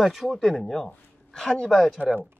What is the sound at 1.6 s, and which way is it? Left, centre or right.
Speech, centre.